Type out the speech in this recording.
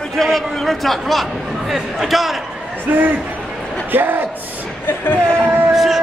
Coming up with the rooftop. Come on. I got it. Sneak. Catch. Shit.